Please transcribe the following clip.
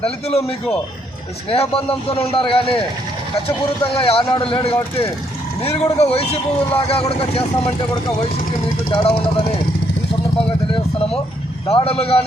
దళితులు మీకు స్నేహబంధంతోనే ఉండారు కానీ కక్షపూరితంగా ఆనాడు లేడు. కాబట్టి మీరు కూడా వైసీపీ లాగా కూడా చేస్తామంటే కూడా వైసీపీ మీకు తేడా ఉండదని ఈ సందర్భంగా తెలియజేస్తున్నాము. దాడులు కానీ.